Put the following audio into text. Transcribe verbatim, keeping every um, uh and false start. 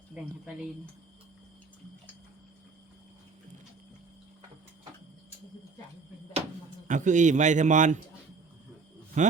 แบ่งให้ปลาลีน เอาคืออิ่มไว้เทมอน ฮะ